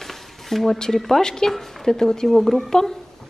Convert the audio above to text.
Вот черепашки. Вот это вот его группа.